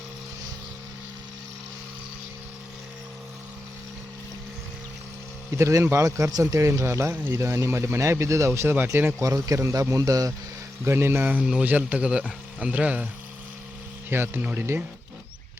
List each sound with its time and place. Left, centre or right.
5.5 s speech: right
8.7 s speech: right
9.2 s speech: right
10.8 s speech: right
11.4 s speech: centre
14.1 s speech: right